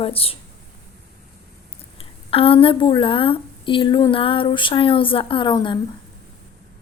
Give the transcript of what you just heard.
A Nebula i Luna ruszają za Aaronem.